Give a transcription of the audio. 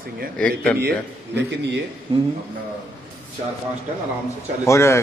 है, 1 टन पे। लेकिन ये अपना 4-5 टन आराम से 40 हो जाएगा।